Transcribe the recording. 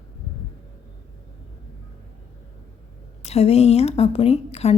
હવે અહીંયા આપણે ખાંડ.